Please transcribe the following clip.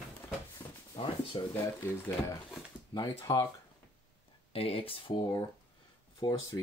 Alright, so that is the Nighthawk AX4 43.